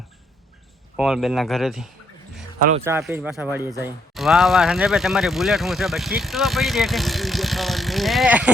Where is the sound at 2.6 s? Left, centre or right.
Right.